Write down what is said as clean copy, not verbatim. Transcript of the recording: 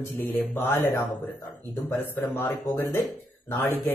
ജില്ലയിലെ ബാലരാമപുരത്താണ്. ഇതും പരസ്പരം മാറിപ്പോകരുത്. നാളികേര